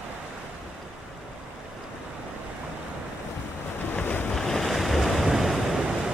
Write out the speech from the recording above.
(no speech)